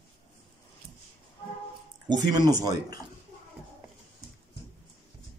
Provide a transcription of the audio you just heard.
وفي منه صغير.